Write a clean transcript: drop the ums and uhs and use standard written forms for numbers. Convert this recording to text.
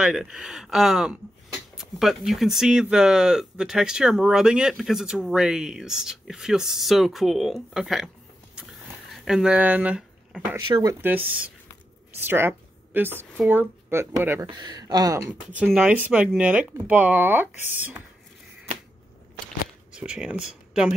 Excited. But you can see the text here. I'm rubbing it because it's raised. It feels so cool. Okay. And then I'm not sure what this strap is for, but whatever. It's a nice magnetic box. Switch hands. Dumb